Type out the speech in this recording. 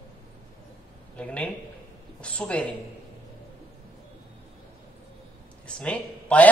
Lignin और suberin इसमें पाया।